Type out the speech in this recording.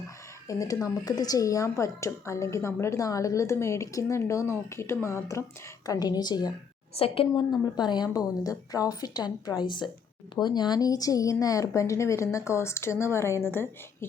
എന്നിട്ട് നമുക്കിത് ചെയ്യാൻ പറ്റും, അല്ലെങ്കിൽ നമ്മളൊരു ആളുകളിത് മേടിക്കുന്നുണ്ടോ നോക്കിയിട്ട് മാത്രം കണ്ടിന്യൂ ചെയ്യാം. സെക്കൻഡ് വൺ നമ്മൾ പറയാൻ പോകുന്നത് profit and price. ഇപ്പോൾ ഞാൻ ഈ ചെയ്യുന്ന എയർ ബാൻഡിന് വരുന്ന കോസ്റ്റ് എന്ന് പറയുന്നത്.